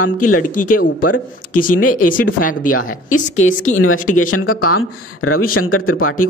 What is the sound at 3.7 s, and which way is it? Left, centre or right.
Speech, left.